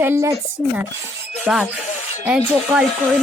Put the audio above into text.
Belli etsinler. Bak en çok alkol.